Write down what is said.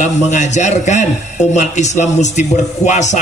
Mengajarkan umat Islam mesti berkuasa.